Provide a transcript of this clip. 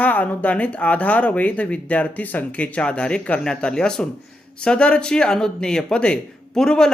अनुदानित आधार वैध विद्यार्थी संख्येच्या आधारे करण्यात आली असून सदरची अनुज्ञेय पदे पूर्व.